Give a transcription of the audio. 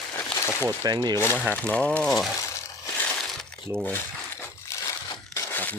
ข้าวโพดแปลงนี่ก็บ่มาหักเนาะ ลุงเอ้ย หัก